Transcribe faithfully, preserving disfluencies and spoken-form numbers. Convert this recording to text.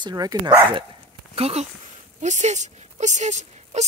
Doesn't recognize it. Coco, what's this? What's this? What's